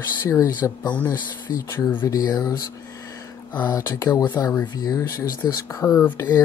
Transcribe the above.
Series of bonus feature videos to go with our reviews is this Curved